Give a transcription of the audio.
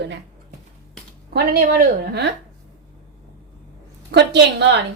นะ คนอันนี้บ่ดื้อนะฮะ คนเก่งบ่นี่